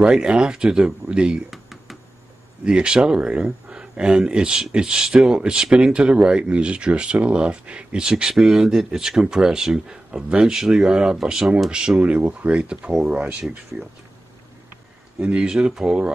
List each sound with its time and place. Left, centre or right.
0.1 s speech: centre
1.5 s a sound: centre
2.6 s speech: centre
12.0 s speech: right
15.1 s speech: centre